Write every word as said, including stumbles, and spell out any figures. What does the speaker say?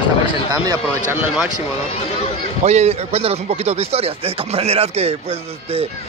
Está presentando y aprovecharla al máximo, ¿no? Oye, cuéntanos un poquito tu historia. Te comprenderás que, pues, este,